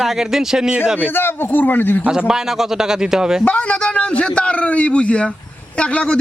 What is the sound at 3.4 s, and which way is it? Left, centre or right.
A man's voice, centre.